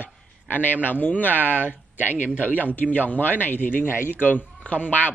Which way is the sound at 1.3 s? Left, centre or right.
Right.